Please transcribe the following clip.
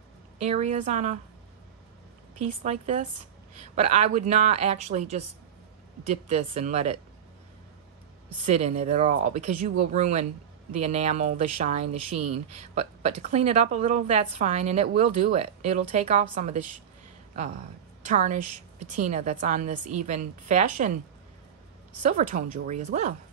areas on a piece like this. But I would not actually just dip this and let it sit in it at all, because you will ruin the enamel, the shine, the sheen. But to clean it up a little, that's fine, and it will do it. It'll take off some of the tarnish patina that's on this even fashion Silvertone jewelry as well.